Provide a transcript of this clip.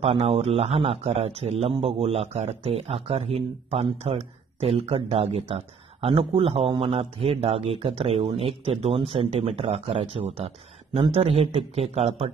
पानावर लहान आकाराचे लंबगोलाकार ते आकारहीन पाणथळ तेलकट डाग येतात. अनुकूल हवामानात हे डाग एकत्र येऊन 1 ते 2 सेंटीमीटर आकाराचे होतात. नंतर हे ठिपके काळपट.